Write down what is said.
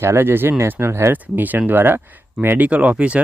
ખ્યાલ જ હશે, national health mission દ્વારા મેડિકલ ઓફિસર.